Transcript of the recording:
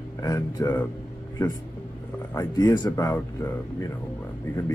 And just ideas about, you can be.